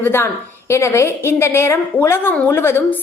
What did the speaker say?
தான். எனவே இந்த நேரம் உலகம் முழுவதும்.